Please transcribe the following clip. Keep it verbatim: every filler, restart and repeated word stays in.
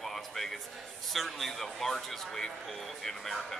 Las Vegas, certainly the largest wave pool in America.